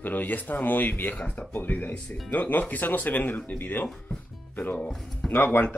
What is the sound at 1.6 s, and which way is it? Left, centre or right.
Speech, left.